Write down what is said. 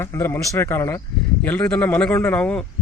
ಅಂದರೆ ಮನುಷ್ಯರೇ ಕಾರಣ. ಎಲ್ಲರೂ ಇದನ್ನು ಮನಗೊಂಡು ನಾವು.